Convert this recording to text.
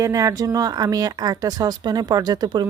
নেওয়ার জন্য আমি একটা সসপ্যানে পর্যাপ্ত পরিমাণ।